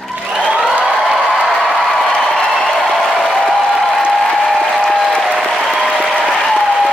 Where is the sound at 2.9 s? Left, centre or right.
Centre.